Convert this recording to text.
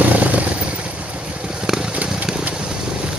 (no speech)